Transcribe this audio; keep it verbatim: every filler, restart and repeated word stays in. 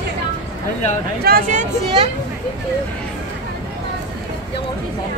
张轩琪。